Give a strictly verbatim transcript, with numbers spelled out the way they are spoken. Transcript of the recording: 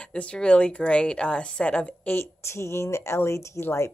This really great uh, set of eighteen L E D light